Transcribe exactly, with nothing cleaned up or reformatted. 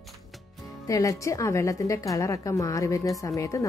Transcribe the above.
തിളച്ച് ആ വെള്ളത്തിന്റെ കളറൊക്കെ മാറി വരുന്ന സമയത്ത്.